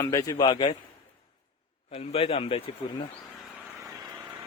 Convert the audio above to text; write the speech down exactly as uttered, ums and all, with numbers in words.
आंब्याची बाग आहे, कलंब आहेत आंब्याची पूर्ण.